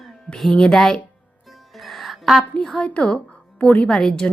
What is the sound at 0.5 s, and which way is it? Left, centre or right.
Speech, centre.